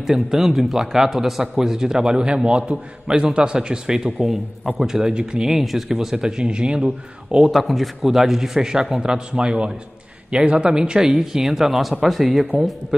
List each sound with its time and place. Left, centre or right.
0.0 s a man's voice: centre
7.5 s a man's voice: centre
12.5 s a man's voice: centre